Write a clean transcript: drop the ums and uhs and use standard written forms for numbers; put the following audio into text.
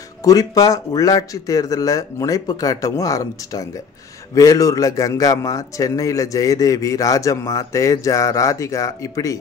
குறிப்பாக உள்ளாட்சி தேர்தலில் முனைப்பு காட்டவும் ஆரம்பிச்சிட்டாங்க. வேலூரில் கங்காமா, சென்னையில் ஜெயதேவி, ராஜம்மா, தேஜா, ராதிகா இப்படி.